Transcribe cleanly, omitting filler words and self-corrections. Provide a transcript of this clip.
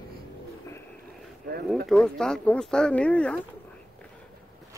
¿Cómo está? ¿Cómo está de nieve ya?